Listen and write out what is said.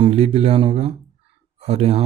विलयन होगा और यहाँ।